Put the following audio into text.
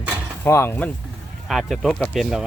ฮ้องมันอาจจะตกก็เป็นแล้ว